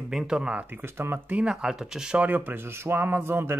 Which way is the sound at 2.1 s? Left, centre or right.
Right.